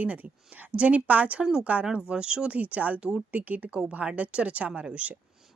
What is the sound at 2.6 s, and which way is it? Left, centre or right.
A woman's voice, right.